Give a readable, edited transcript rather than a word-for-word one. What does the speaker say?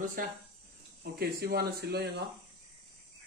ꯁꯦ꯫ ꯑꯣꯀꯦ, ꯁꯤ ꯋꯥꯅ ꯁꯤꯜꯂꯣ ꯌꯦꯡꯉꯣ꯫